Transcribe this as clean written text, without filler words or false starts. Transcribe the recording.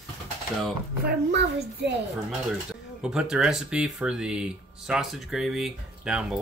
So for Mother's Day. For Mother's Day. We'll put the recipe for the sausage gravy down below.